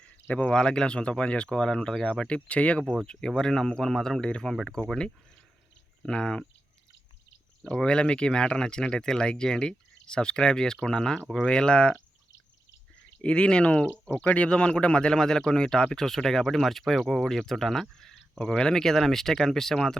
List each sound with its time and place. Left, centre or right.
0.3 s speech: left
0.5 s speech: centre
3.1 s speech: left
4.2 s speech: left
4.4 s speech: centre
6.0 s speech: centre
7.6 s speech: centre
13.0 s speech: left
14.5 s speech: left
15.9 s speech: centre